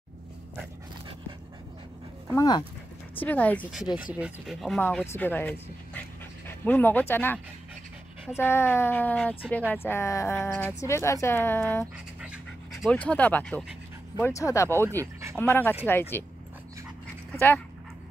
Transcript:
까망아, 집에 가야지. 집에, 집에, 집에. 엄마하고 집에 가야지. 물 먹었잖아. 가자, 집에 가자, 집에 가자. 뭘 쳐다봐 또. 뭘 쳐다봐. 어디? 엄마랑 같이 가야지. 가자.